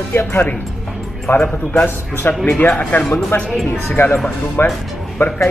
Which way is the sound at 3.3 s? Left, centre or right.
Left.